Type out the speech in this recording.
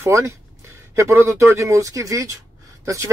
Fone, reprodutor de música e vídeo. Então, se tiver